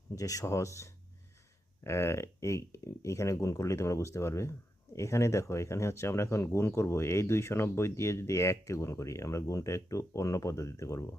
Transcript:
যে সহজ, এইখানে গুণ করলেই তোমরা বুঝতে পারবে। এখানে দেখো, এখানে হচ্ছে আমরা এখন গুণ করব এই 290 দিয়ে যদি 1কে গুণ করি, আমরা গুণটা একটু অন্য পদ্ধতিতে করব।